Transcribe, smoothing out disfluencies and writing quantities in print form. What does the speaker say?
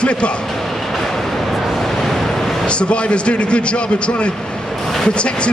Flipper. Survivor's doing a good job of trying to protect him.